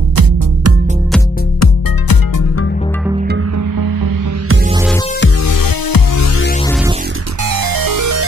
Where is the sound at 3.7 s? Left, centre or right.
Right.